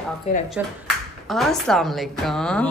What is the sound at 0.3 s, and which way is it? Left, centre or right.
Speech, left.